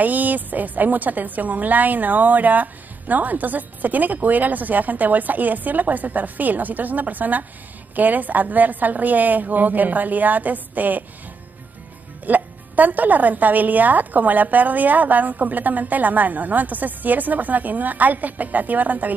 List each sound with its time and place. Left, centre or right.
0.0 s a woman's voice: right
12.3 s a woman's voice: right